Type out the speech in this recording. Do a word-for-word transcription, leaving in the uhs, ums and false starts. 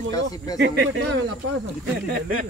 Casi pesa un kilo. La pasa.